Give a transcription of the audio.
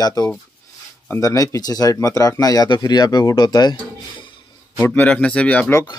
या तो अंदर नहीं पीछे साइड मत रखना, या तो फिर यहाँ पे हुड होता है, हुड में रखने से भी आप लोग।